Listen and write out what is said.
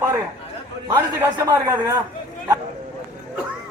பாருங்க, மனசு கஷ்டமா இருக்காதுங்க.